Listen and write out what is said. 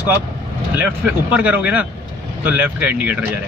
इसको आप लेफ्ट पे ऊपर करोगे ना तो लेफ्ट का इंडिकेटर जलेगा।